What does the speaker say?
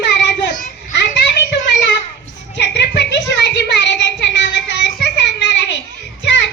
महाराज होत. आता मी तुम्हाला छत्रपती शिवाजी महाराजांच्या नावाचा अर्थ सांगणार आहे. छ.